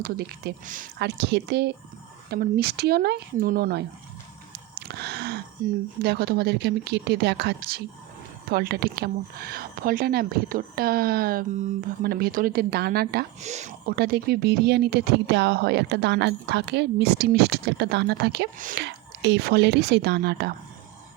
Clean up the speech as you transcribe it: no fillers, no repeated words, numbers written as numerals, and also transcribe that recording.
মতো দেখতে, আর খেতে তেমন মিষ্টিও নয়, নুনও নয়। দেখো তোমাদেরকে আমি কেটে দেখাচ্ছি ফলটা ঠিক কেমন। ফলটা না ভেতরটা, মানে ভেতরে যে দানাটা, ওটা দেখবি বিরিয়ানিতে ঠিক দেওয়া হয়, একটা দানা থাকে, মিষ্টি মিষ্টি যে একটা দানা থাকে, এই ফলেরই সেই দানাটা।